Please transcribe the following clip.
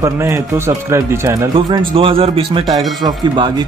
पर नए हैं तो subscribe the channel. तो फ्रेंड्स, 2020 में टाइगर श्रॉफ की बागी।